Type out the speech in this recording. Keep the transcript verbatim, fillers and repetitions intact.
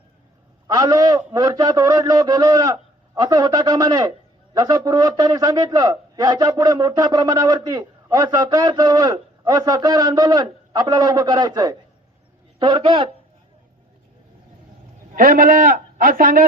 आलो, मोर्चात ओरडलो, गेलो ना, असं होता कामा नये. जसं पूर्ववक्त्यांनी सांगितलं, याच्या पुढे मोठ्या प्रमाणावरती असहकार चळवळ, असहकार आंदोलन आपल्याला उभं करायचंय. थोडक्यात हे मला आज सांगायला.